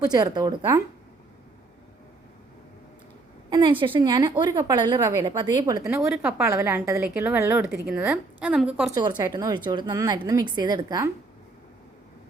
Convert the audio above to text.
ഉപ്പ് ചേർത്ത് കൊടുക്കാം. എന്നതിന് ശേഷം ഞാൻ ഒരു കപ്പ് അളവിൽ റവയില്ല, അപ്പോൾ അതേപോലെ തന്നെ ഒരു കപ്പ് അളവിലാണ് അതിലേക്കുള്ള വെള്ളം എടുത്തിരിക്കുന്നത്. അത് നമുക്ക് കുറച്ച് കുറച്ചായിട്ടൊന്ന് ഒഴിച്ചു കൊടുത്ത് നന്നായിട്ടൊന്ന് മിക്സ് ചെയ്തെടുക്കാം.